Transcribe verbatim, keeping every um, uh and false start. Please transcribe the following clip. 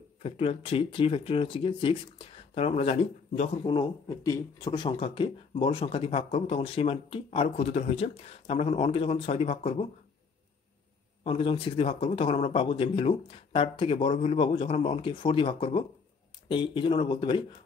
Factorial three, three factorial হচ্ছে গিয়ে six. তাহলে আমরা জানি যখন কোনো একটি ছোট সংখ্যাকে বড় সংখ্যা দিয়ে ভাগ করবো তখন সেই মানটি আরও ক্ষুদ্রতর হয়েছে। আমরা এখন ওয়ানকে যখন ছয় দিয়ে ভাগ করবো, ওয়ানকে যখন সিক্স দিয়ে ভাগ করবো তখন আমরা পাবো যে ভ্যালু, তার থেকে বড় ভ্যালু পাবো যখন আমরা ওয়ানকে ফোর দিয়ে ভাগ করবো। এই এই জন্য আমরা বলতে পারি।